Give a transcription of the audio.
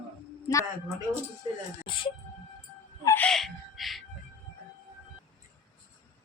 না। ঘরেও ঢুকতে দেয় না।